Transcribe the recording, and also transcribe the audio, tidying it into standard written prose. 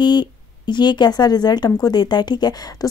ये कैसा रिजल्ट हमको देता है, ठीक है। तो।